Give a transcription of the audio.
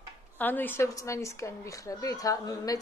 ანუ ისევ რწმენისკენ ვიხრებით? მე.